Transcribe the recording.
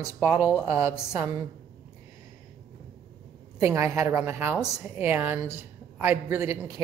Bottle of some thing I had around the house, and I really didn't care.